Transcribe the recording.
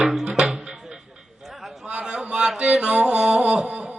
મારા માટીનો.